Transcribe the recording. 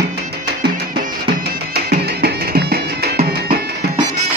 (no speech)